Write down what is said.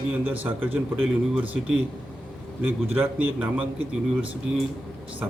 ની અંદર સાંકળચંદ પટેલ યુનિવર્સિટીને ગુજરાતની એક નામાંકિત યુનિવર્સિટીની સ્થાપના.